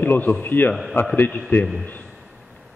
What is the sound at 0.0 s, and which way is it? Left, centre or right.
A man's voice, left.